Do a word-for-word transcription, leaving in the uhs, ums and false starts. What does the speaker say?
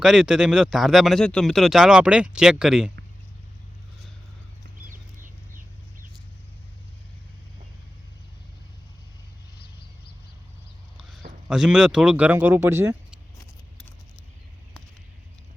કર્યું તો તે મિત્રો ધારદાર બને છે. તો મિત્રો ચાલો આપણે ચેક કરીએ. હજુ મિત્રો થોડુંક ગરમ કરવું પડશે.